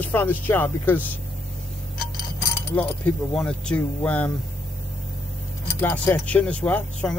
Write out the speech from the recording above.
Just found this jar because a lot of people want to do glass etching as well, so I'm